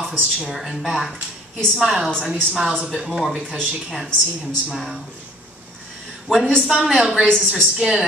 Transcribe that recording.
Office chair and back, he smiles, and he smiles a bit more because she can't see him smile. When his thumbnail grazes her skin.